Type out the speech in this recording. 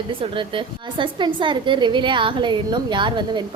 எப்படி சொல்றது, சஸ்பென்ஸா இருக்கு. ரிவீலே ஆகலை இன்னும் யார் வந்து வின்.